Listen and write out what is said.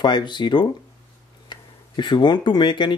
50. If you want to make any